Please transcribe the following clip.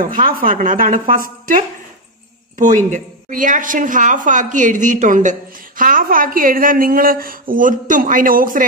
Half ആക്കണം. അതാണ് first point. Reaction half ആക്കി എഴുതിയിട്ടുണ്ട്. ഹാഫ് ആക്കി എഴുതാൻ നിങ്ങൾ ഒട്ടും അതിന്റെ.